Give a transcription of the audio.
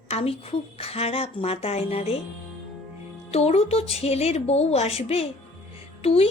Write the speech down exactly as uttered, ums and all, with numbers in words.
আমি খুব খারাপ মাতায় না রে? তোরও তো ছেলের বউ আসবে, তুই।